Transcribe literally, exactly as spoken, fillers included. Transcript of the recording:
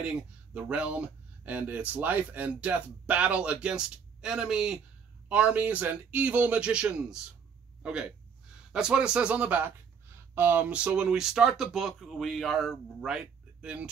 The realm and its life and death battle against enemy armies and evil magicians. Okay, that's what it says on the back. Um, so when we start the book, we are right into